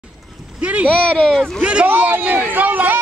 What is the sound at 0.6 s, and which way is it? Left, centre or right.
Speech, right.